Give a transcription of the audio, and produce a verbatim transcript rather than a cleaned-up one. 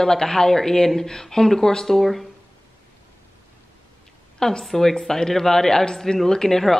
Like a higher end home decor store. I'm so excited about it. I've just been looking at her.